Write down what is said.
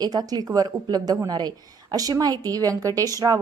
एका क्लिकवर उपलब्ध होणार आहे, अशी माहिती व्यंकटेश राव.